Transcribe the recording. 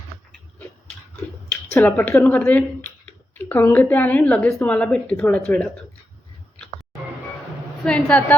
चला, पटकन करते, खाऊन घेते आणि लगेच तुम्हाला भेटते थोड्याच वेळात. फ्रेंड्स, आता.